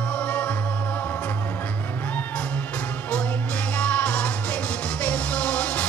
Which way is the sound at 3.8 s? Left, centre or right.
Centre.